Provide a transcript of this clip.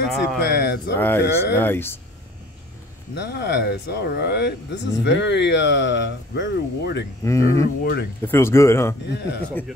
Fancy pants. Okay. Nice, nice. Nice. All right. This is very, very rewarding. Very rewarding. It feels good, huh? Yeah.